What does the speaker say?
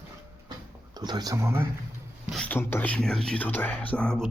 Tutaj co mamy? Stąd tak śmierdzi tutaj. A, bo